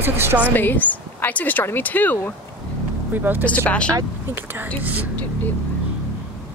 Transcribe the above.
Took astronomy. Space. I took astronomy too. We both took Mr. Basham? I think it does. Do.